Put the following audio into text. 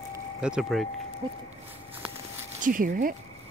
That's a break. What? Did you hear it?